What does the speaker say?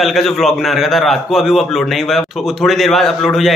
कल का जो व्लॉग बना रखा था रात को, अभी वो अपलोड नहीं हुआ है, थोड़ी देर बाद अपलोड हो जाएगा।